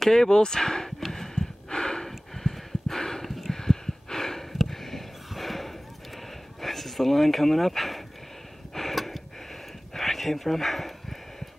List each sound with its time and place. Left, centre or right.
0.0 s speech: centre
1.0 s gasp: centre
1.7 s snort: centre
2.0 s a sound: centre